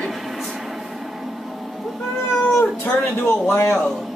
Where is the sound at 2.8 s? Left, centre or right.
Left.